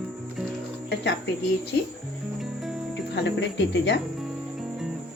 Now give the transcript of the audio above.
চাপিয়ে দিয়েছি, একটু ভালো করে তেতে যাক।